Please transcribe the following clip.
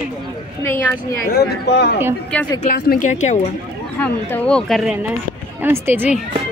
नहीं, आज नहीं आए। कैसे क्लास में क्या क्या हुआ? हम तो वो कर रहे हैं ना। नमस्ते जी।